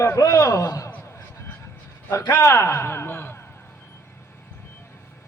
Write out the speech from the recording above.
અરખા.